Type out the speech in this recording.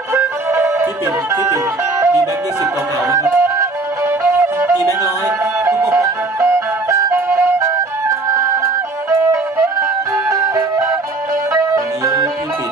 พี่ปิ่นมีแบงค์20เก่าๆไหมครับ มีแบงค์ร้อย วันนี้พี่ปิ่น